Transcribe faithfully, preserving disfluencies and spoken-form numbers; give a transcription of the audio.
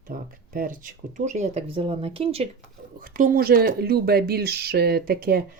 Так, перчику теж я так взяла на кінчик. Хто, може, любить більш е, таке.